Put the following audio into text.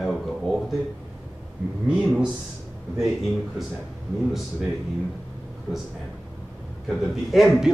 Evo ga ovde, minus V in kroz M, minus V in kroz M. Kada bi M bio